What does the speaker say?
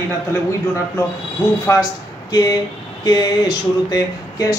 না। তাহলে we do not know who first, কে কে শুরুতে, কে।